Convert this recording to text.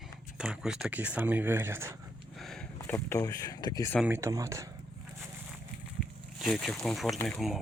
Так, ось такий самий вигляд. Тобто ось такий самий томат, тільки в комфортних умовах.